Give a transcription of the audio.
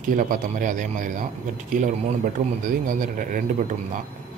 கீழே பார்த்த மாதிரி அதே மாதிரி தான். பட் கீழே ஒரு 3 பெட்ரூம் இருந்தது, இங்கே வந்து 2 பெட்ரூம் தான்.